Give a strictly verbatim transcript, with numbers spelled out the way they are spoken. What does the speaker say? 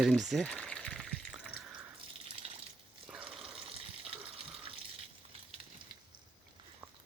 Yerimizi.